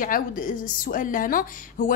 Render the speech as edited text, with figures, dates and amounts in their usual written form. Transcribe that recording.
عاود السؤال لهنا هو.